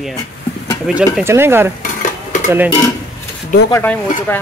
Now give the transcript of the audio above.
हैं। अभी चलते हैं, चलें घर, चलें जी। 2 का टाइम हो चुका है।